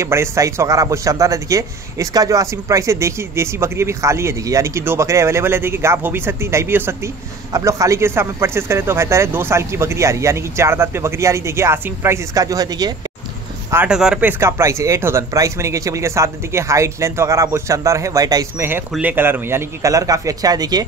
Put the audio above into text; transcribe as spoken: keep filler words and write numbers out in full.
बड़े साइज वगैरह बहुत शानदार है। देखिए इसका जो आस्किंग प्राइस है, देखिए देसी बकरी अभी खाली है। देखिए यानी कि दो बकरे अवेलेबल है। देखिए गाभ हो भी सकती, नहीं भी हो सकती, आप लोग खाली के हिसाब में परचेस करें तो बेहतर है। दो साल की बकरी आ रही है, यानी कि चार दांत पे बकरी आ रही। देखिए आस्किंग प्राइस इसका जो है देखिए आठ हज़ार रुपये इसका प्राइस है, eight thousand price में निगोशिएबल के साथ। देखिए हाइट लेंथ वगैरह बहुत शानदार है, वाइट आइस में है, खुले कलर में, यानी कि कलर काफ़ी अच्छा है। देखिए।